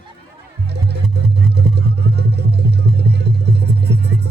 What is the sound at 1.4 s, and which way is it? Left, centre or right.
Music, right.